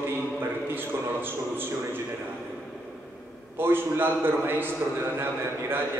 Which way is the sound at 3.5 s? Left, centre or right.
Right.